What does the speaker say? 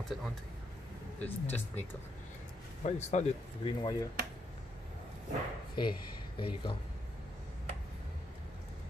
Onto here. It's just naked. But it's not the green wire. Okay, there you go.